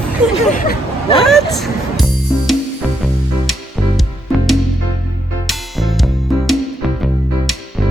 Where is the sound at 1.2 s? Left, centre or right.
Centre.